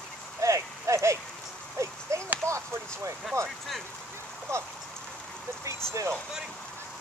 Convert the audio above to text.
Hey, hey, hey. Hey, stay in the box when you swing. Come on. 2-2. Come on. Keep the feet still.